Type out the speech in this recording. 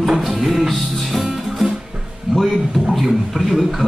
Есть, мы будем привыкать.